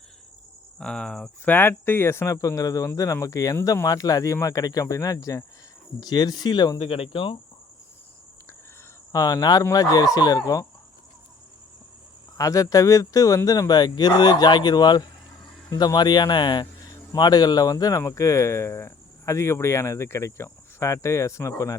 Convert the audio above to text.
Fat எஸ்என்எப்புங்கிறது வந்து நமக்கு எந்த மாட்டில் அதிகமாக கிடைக்கும் அப்படின்னா ஜெர்சியில் வந்து கிடைக்கும். நார்மலாக ஜெர்சியில் இருக்கும். அதை தவிர்த்து வந்து நம்ம கிர்ரு, ஜாகிர்வால் இந்த மாதிரியான மாடுகளில் வந்து நமக்கு அதிகப்படியான இது கிடைக்கும், ஃபேட்டு எஸ்என்எப்பு.